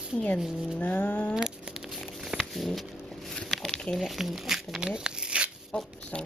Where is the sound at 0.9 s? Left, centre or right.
Left.